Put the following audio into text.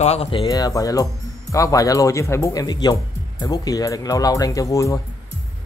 Các bác có thể vào Zalo, các bác vào Zalo chứ Facebook em ít dùng. Facebook thì lâu lâu đăng cho vui thôi.